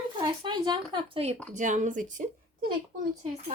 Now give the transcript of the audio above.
Arkadaşlar cam kapta yapacağımız için direkt bunun içerisine